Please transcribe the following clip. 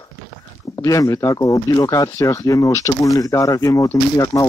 Wiemy, tak, o bilokacjach, wiemy o szczególnych darach, wiemy o tym, jak mało